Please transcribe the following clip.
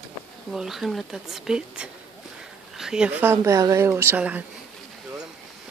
והולכים לתצפית הכי יפה בהרי ירושלים.